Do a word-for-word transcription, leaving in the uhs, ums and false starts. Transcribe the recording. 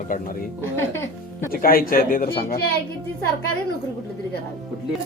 काढणार ही? तुमची काय इच्छा आहे ते तर सांगा. इच्छा आहे की ती सरकारी नोकरी कुठली तरी करावी. कुठली?